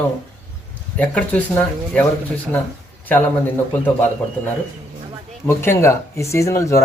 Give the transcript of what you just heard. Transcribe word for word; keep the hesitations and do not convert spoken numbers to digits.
ఎక్కడ చూసినా, ఎవరికి చూసినా చాలామంది నొప్పులతో బాధపడుతున్నారు. ముఖ్యంగా ఈ సీజనల్ జ్వరాలు.